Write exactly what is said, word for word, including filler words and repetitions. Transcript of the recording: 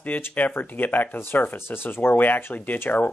Ditch effort to get back to the surface. This is where we actually ditch our